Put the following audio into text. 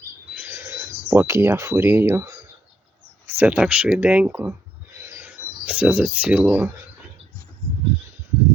Поки я фурію, все так швиденько, все зацвіло.